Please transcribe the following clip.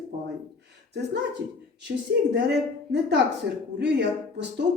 Це значить, що сік дерев не так циркулює по стовбуру.